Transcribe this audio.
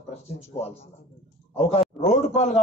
ప్రశ్నించుకోవాల్సిన అవకాశం. రోడ్డు పాలు.